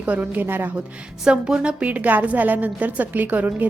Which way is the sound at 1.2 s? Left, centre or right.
Centre.